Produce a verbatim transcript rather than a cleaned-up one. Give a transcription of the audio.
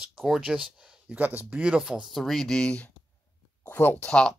Gorgeous. You've got this beautiful three D quilt top.